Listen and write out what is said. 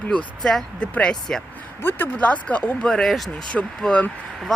Блюз – це депресія. Будьте, будь ласка, обережні, щоб